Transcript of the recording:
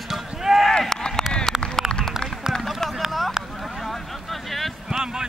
Dobra zmiana! Mam.